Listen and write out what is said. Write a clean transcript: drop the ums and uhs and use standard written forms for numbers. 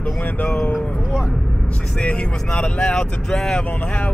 The window. What? She said he was not allowed to drive on the highway.